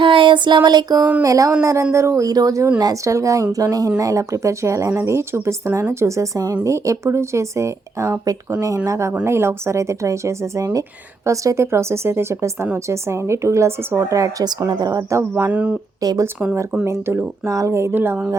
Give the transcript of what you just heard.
Hi, అస్సలాము అలైకుం. ఎలా ఉన్నారు అందరూ? ఈరోజు న్యాచురల్గా ఇంట్లోనే హెన్నా ఎలా ప్రిపేర్ చేయాలి అనేది చూపిస్తున్నాను, చూసేసేయండి. ఎప్పుడు చేసే పెట్టుకునే హెన్నా కాకుండా ఇలా ఒకసారి అయితే ట్రై చేసేసేయండి. ఫస్ట్ అయితే ప్రాసెస్ అయితే చెప్పేస్తాను, వచ్చేసేయండి. 2 glasses water add చేసుకున్న తర్వాత 1 టేబుల్ స్పూన్ వరకు మెంతులు, 4-5 లవంగాలు.